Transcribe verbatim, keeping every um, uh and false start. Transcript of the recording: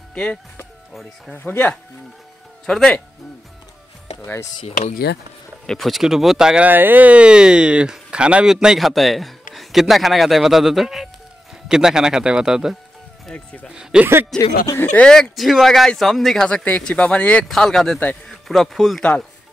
के और इसका हो गया, छोड़ दे। तो गाइस ये हो गया। ये फुचकी तो बहुत तगड़ा है, खाना भी उतना ही खाता है। कितना खाना खाता है बता दो तो, कितना खाना खाता है बता दो। एक छिपा। एक छिपा, एक छिपा गाइस हम नहीं खा सकते। एक छिपा माने एक थाल खा देता है, पूरा फुल थाल।